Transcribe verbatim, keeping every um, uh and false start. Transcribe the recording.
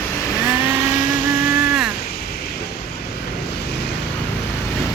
อ่า